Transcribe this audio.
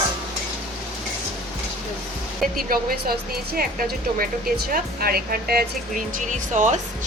তিন রকমের সস নিয়েছি, একটা হচ্ছে টমেটো কেচাপ, আর এখানটায় আছে green chilli sauce,